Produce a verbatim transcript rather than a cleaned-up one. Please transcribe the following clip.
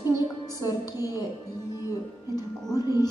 Сэр Кея и... Это горы.